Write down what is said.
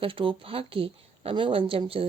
ಅಷ್ಟು ಉಪ್ಪು ಹಾಕಿ ಆಮೇಲೆ 1 ಚಮಚದಷ್ಟು.